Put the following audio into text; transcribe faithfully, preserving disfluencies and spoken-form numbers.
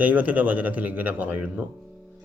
ദൈവത്തിന്റെ വചനത്തിൽ ഇങ്ങനെ പറയുന്നു.